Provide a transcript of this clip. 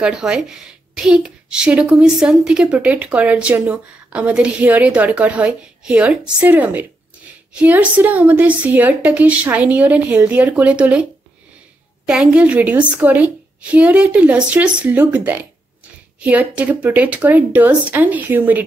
হয়, ঠিক সেরকমই সান থেকে প্রোটেক্ট করার জন্য আমাদের হেয়ারে দরকার হয় হেয়ার সেরামের। হেয়ার সেরাম আমাদের হেয়ারটাকে শাইনিয়ার অ্যান্ড হেলদিয়ার করে তোলে, ট্যাঙ্গেল রিডিউস করে, হেয়ারে একটা লাস্ট্রাস লুক দেয়, হেয়ারটাকে প্রোটেক্ট করে dust and humidity.